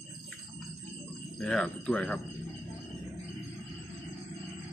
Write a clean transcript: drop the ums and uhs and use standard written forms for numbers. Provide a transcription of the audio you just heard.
นี่ครับตัวครับ